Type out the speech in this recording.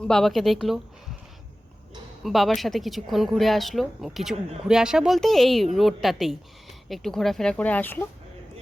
বাবাকে দেখলো, বাবার সাথে কিছুক্ষণ ঘুরে আসলো। কিছু ঘুরে আসা বলতে এই রোডটাতেই একটু ঘোরাফেরা করে আসলো।